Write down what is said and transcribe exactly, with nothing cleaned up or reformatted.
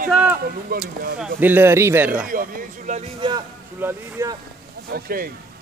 Del River. Sulla linea, sulla linea, ok.